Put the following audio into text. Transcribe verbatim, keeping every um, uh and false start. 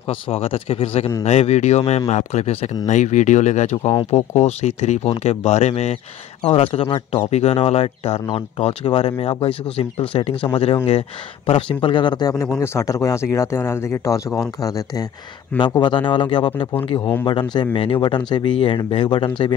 आपका स्वागत है आज के फिर से एक नए वीडियो में। मैं आपके लिए फिर से एक नई वीडियो लेकर आ चुका हूँ पोको सी थ्री फ़ोन के बारे में। और आज का जो अपना टॉपिक होने वाला है turn on torch के बारे में। आप गाइस इसको सिंपल सेटिंग समझ रहे होंगे, पर आप सिंपल क्या करते हैं, अपने फ़ोन के शटर को यहाँ से गिराते हैं और यहाँ से देखिए टॉर्च को ऑन कर देते हैं। मैं आपको बताने वाला हूँ कि आप अपने फ़ोन की होम बटन से, मेन्यू बटन से भी and back button से भी।